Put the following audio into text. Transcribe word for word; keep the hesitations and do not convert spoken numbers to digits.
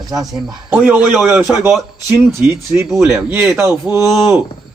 上先吧。哎呦哎呦呦，帅哥，心急吃不了热豆腐。